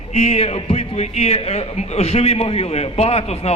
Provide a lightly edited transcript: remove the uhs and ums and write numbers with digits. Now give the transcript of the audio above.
І битви, і живі могили. Багато знав.